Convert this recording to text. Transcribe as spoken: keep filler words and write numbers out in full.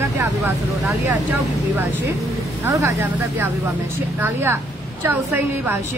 ပြပေးပါဆိုလို့ဒါလေးကကျောက်ဖြူလေးပါရှင်။နောက်တစ်ခါကျမသက်ပြပေးပါမယ်ရှင်။ဒါလေးကကျောက်စိမ်းလေးပါရှင်။